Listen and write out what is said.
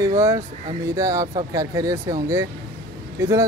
Viewers, उम्मीद है आप सब खैर खैरियत से होंगे। ईद।